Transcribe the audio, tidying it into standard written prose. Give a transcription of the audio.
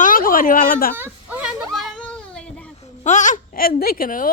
আমাকে বাড়িও আলাদা। দেখে।